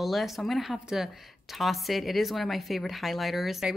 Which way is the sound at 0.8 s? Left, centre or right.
Centre.